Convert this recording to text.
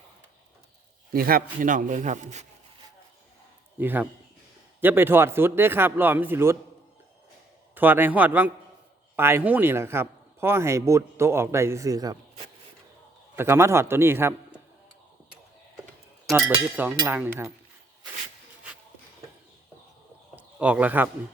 นี่ครับพี่น้องเบิ่งครับ นี่ครับ อย่าไปถอดสุดเด้อครับล้อมันสิหลุด ถอดให้ฮอดวาง ปลายหูนี่แหละครับพอให้บูทตัวออกได้ซื่อๆครับ แต่ก็มาถอดตัวนี้ครับ น็อตเบอร์12ข้างล่างนี่ครับ ออกแล้วครับ